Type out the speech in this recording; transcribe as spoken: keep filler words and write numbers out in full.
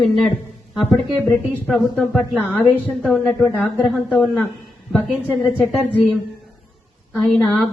విన్నాడు. అప్పటికే బ్రిటిష్ ప్రభుత్వం పట్ల ఆవేశంతో ఉన్నటువంటి, ఆగ్రహంతో ఉన్న బంకిం చంద్ర చటర్జీ ఆయన.